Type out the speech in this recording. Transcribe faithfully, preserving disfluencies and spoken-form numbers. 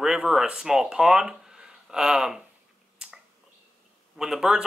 River or a small pond. Um, when the birds